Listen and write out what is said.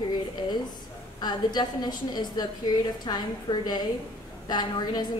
Period is. The definition is the period of time per day that an organism